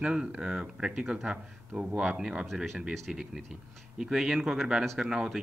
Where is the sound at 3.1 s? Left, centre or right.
Centre.